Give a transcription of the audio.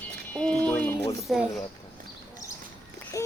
ওই যে।